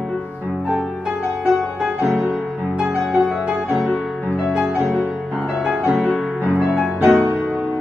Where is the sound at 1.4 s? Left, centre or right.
Centre.